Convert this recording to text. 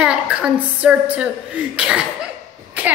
Cat Concerto. Cat.